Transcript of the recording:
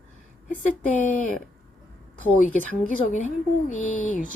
했을 때 더 이게 장기적인 행복이 유지.